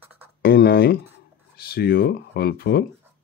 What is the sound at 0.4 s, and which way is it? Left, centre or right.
Speech, left.